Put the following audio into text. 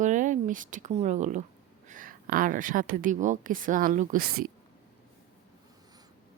করে মিষ্টি কুমড়োগুলো, আর সাথে দিব কিছু আলু কুচি।